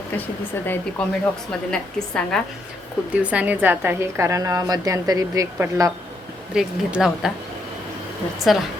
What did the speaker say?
कशी दिसत आहे ती कॉमेंट बॉक्समध्ये नक्कीच सांगा. खूप दिवसांनी जात आहे, कारण मध्यंतरी ब्रेक पडला, ब्रेक घेतला होता. तर चला.